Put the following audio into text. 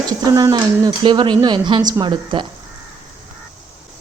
ಚಿತ್ರಾನ್ನನ ಇನ್ನೂ ಫ್ಲೇವರ್ ಇನ್ನೂ ಎನ್ಹ್ಯಾನ್ಸ್ ಮಾಡುತ್ತೆ.